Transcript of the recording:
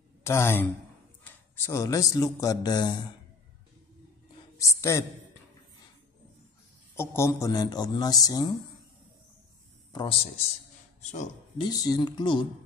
Time. So let's look at the step or component of nursing process. So this include